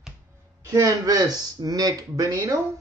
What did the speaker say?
Canvas, Nick Bonino.